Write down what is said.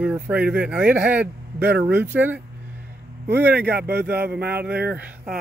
We were afraid of it. Now, it had better roots in it. We went and got both of them out of there.